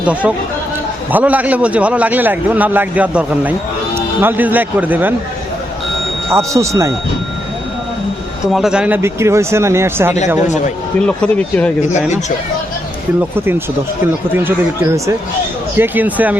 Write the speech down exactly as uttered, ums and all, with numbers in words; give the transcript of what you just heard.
দর্শক, ভালো লাগলে বলছি, ভালো লাগলে লাইক দেবেন, না লাইক দেওয়ার দরকার নাই, নাহলে ডিসলাইক করে দেবেন, আফসোস নাই। তো মালটা জানি না বিক্রি হয়েছে না নিয়ে আসছে হাটে কেবল। তিন লক্ষতে বিক্রি হয়ে গেছে, তাই না? তিন লক্ষ তিনশো দশ, তিন লক্ষ তিনশোতে বিক্রি হয়েছে। কে কিনছে আমি।